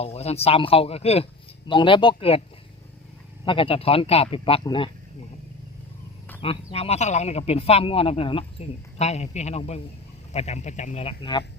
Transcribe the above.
ว่าซั่น ซามเข้าก็คือหม่องใดบ่เกิด แล้วก็จะถอนกล้าไปปักนะ อ่ะ ย่างมาทางหลังนี่ก็เป็นฟาร์มงัวนะพี่น้องเนาะ ซึ่งถ่ายให้พี่ให้น้องเบิ่งประจำประจำเลยล่ะนะครับ